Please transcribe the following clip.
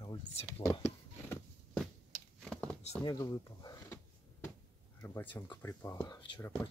На улице тепло. Снега выпало. Работенка припала. Вчера.